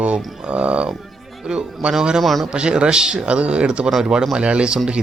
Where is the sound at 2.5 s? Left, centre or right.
Right.